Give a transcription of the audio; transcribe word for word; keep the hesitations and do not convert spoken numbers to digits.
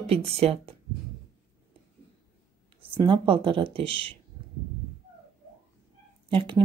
Пятьдесят. Цена полтора тысячи. Як.